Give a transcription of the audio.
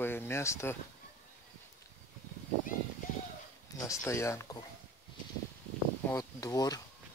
Место на стоянку. Вот двор.